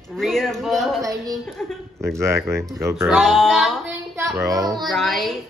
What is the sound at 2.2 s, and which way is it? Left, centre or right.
Speech, centre.